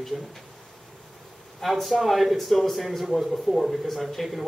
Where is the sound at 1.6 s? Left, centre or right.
Centre.